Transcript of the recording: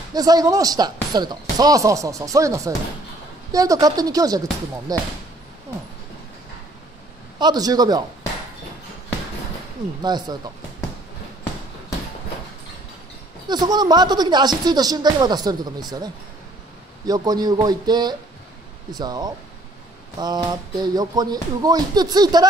で、最後の下、ストレート。そうそうそうそう、そういうのそういうの。でやると勝手に強弱つくもんで。うん。あと15秒。うん、ナイスストレート。で、そこの回った時に足ついた瞬間にまたストレートでもいいですよね。横に動いて、いいですよ。回って横に動いてついたら。